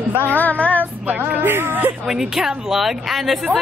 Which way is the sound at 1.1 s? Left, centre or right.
Right.